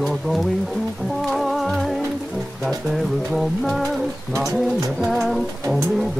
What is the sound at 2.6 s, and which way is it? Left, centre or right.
Bird, centre.